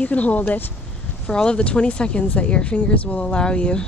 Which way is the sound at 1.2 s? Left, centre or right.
Centre.